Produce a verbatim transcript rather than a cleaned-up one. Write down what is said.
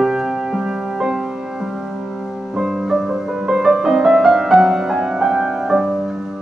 (no speech)